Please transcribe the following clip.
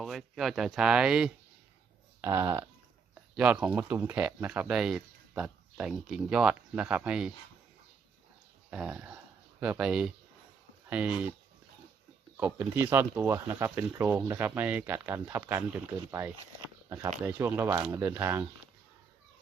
ก็จะใช้ ยอดของมะตูมแขกนะครับ ได้ตัดแต่งกิ่งยอดนะครับ ให้ เพื่อไป ให้ กบเป็นที่ซ่อนตัวนะครับ เป็นโพรงนะครับ ไม่กัดกันทับกันจนเกินไป นะครับ ในช่วงระหว่างเดินทาง